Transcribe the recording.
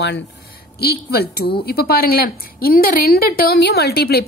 1 equal to, இப்போ பாருங்களேன், இந்த ரெண்டு டேர்மையும் மல்டிப்ளை.